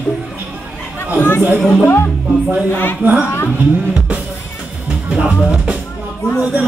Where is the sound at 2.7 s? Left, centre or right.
Left.